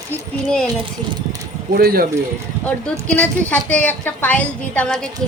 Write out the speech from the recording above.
কি কিনে এনেছি। পড়ে যাবে ও। ওর দুধ কিনেছি, সাথে একটা পায়েল জিত আমাকে কিনে।